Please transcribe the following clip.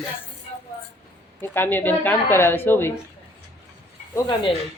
એ કામ્યાબેન કામ કરાવે છે. ભાઈ, ઓ કામ્યાબેન.